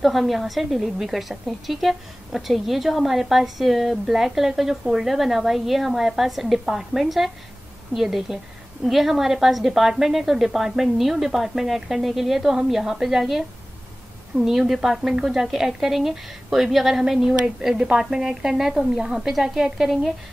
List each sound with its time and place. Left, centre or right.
0.0 s a woman's voice: centre